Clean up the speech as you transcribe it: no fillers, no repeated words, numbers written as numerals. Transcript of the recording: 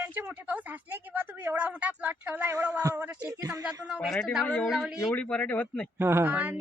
त्यांचे मोठे भाऊच हसले की बा तुम्ही एवढा मोठा प्लॉट ठेवला, एवढं वावर शेती समजा तू पराठी म्हणजे एवढी लावली. एवढी पराठी होत नाही. हा हा. आणि.